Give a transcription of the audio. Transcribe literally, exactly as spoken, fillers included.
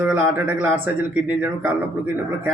Heart అటాక్లు, heart సర్జరీలు, kidney జబ్బులు, కాళ్ళ నొప్పులు, కిడ్నీ నొప్పులు.